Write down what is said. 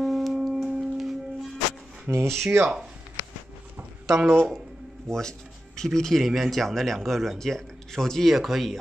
你需要 download 我 PPT 里面讲的两个软件，手机也可以。